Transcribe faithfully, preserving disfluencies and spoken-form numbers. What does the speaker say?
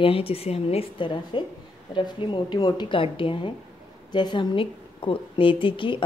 है जिसे हमने इस तरह से रफली मोटी मोटी काट दिया है, जैसे हमने मेथी की।